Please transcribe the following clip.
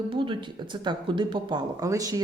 Будуть, це так, куди попало. Але ще є.